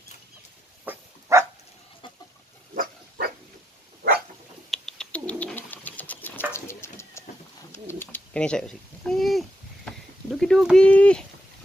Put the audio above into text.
Kini siya. Eh, dugi-dugi.